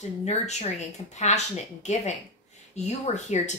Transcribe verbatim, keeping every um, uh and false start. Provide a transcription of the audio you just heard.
And nurturing and compassionate and giving. You were here to